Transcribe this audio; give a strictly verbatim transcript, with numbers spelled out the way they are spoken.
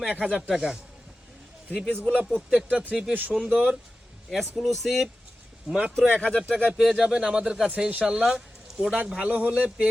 এক হাজার টাকা। থ্রি পিসগুলো প্রত্যেকটা থ্রি পিস সুন্দর, এক্সক্লুসিভ, মাত্র এক হাজার টাকায় পেয়ে যাবেন আমাদের কাছে ইনশাল্লাহ। প্রোডাক্ট ভালো হলে।